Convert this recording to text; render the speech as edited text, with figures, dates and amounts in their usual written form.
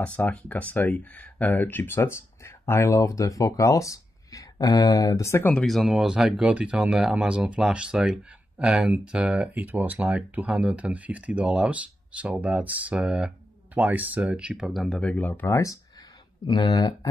Asahi Kasei chipsets. I love the Focals. The second reason was I got it on the Amazon flash sale, and it was like $250, so that's twice cheaper than the regular price.